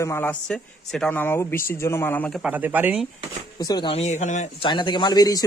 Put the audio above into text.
মাল আসছে, সেটাও নামাবো। বৃষ্টির জন্য মাল আমাকে পাঠাতে পারেনি, বুঝতে পেরেছেন? আমি এখানে চায়না থেকে মাল বেরিয়েছিল।